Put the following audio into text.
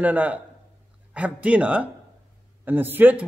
And then have dinner, and then straight.